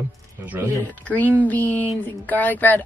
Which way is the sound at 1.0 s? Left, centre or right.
Centre.